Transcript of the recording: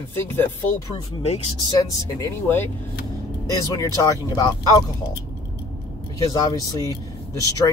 Think that foolproof makes sense in any way is when you're talking about alcohol, because obviously the strength.